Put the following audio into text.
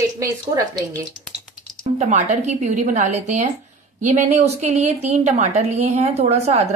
Plate में इसको रख देंगे। हम टमाटर की प्यूरी बना लेते हैं। ये मैंने उसके लिए 3 टमाटर लिए हैं, थोड़ा सा अदरक।